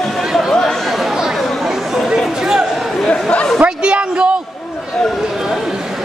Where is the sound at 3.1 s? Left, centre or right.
Left.